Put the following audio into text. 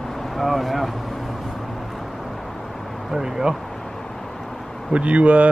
Oh yeah. There you go. Would you